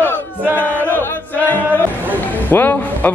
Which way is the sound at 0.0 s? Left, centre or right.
Left.